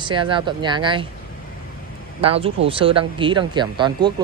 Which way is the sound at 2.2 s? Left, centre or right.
Centre.